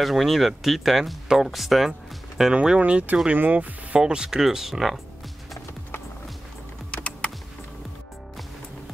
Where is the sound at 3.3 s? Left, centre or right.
Right.